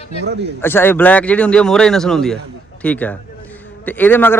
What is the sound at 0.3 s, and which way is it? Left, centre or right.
Speech, right.